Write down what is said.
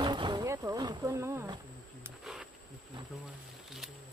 Thổ nó khuyên nó.